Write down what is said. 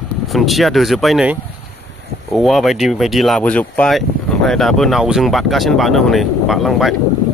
खुन्थिया दोजोब्बाय नै, औवा बायदि बायदि लाबोजोब्बाय। ओमफ्राय दाबो नावजों बारगासिनो, बारनो हनै बारलांबाय।